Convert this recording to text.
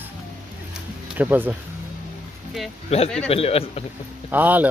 ¿Qué pasa? ¿Qué? Plástico le vas a... Ah, le